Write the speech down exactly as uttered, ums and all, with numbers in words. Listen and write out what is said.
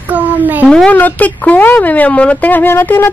Come. No, no te come, mi amor, no tengas miedo, no te, no.